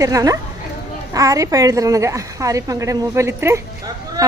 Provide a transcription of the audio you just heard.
ನಾನು ಆರೀಫ ಹೇಳಿದ್ರು ನನಗೆ, ಆರೀಫ್ ಅಂಗಡಿ ಮೊಬೈಲ್ ಇತ್ತು.